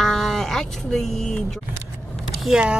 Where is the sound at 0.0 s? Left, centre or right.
Centre.